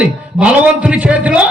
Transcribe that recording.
బలవంతుని చేతిలో.